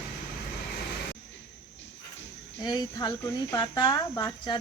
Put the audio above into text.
এই থানকুনি পাতা বাচ্চা।